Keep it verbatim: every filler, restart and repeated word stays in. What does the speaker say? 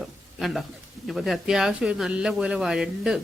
കണ്ടോ, അപ്പോൾ അത്യാവശ്യം ഒരു നല്ല പോലെ വഴണ്ട്.